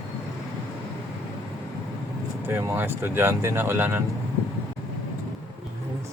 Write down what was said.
Ito yung mga estudyante na ulanan.